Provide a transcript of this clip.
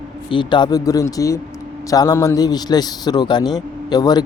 ఈ టాపిక్ గురించి చాలామంది విశ్లేషిస్తారు, కానీ ఎవరికి.